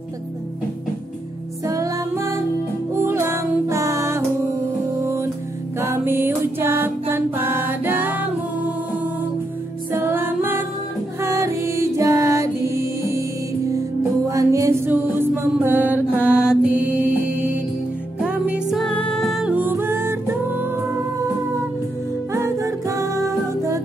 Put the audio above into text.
Selamat ulang tahun kami ucapkan padamu. Selamat hari jadi, Tuhan Yesus memberkati. Kami selalu berdoa agar kau tetap.